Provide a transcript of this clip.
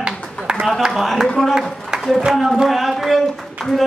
నాకు ఆ భార్య కూడా చెప్పాను, ఎంతో హ్యాపీగా ఫీల్.